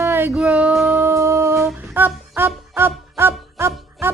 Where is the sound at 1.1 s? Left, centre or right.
Right.